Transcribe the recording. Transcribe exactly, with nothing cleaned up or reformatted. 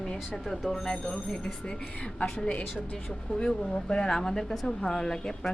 মেয়ের সাথে দোলনায় দোল খাইতেছে। আসলে এসব জিনিস খুবই উপভোগ করে, আর আমাদের কাছেও ভালো লাগে।